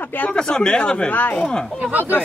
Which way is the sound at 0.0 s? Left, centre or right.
Left.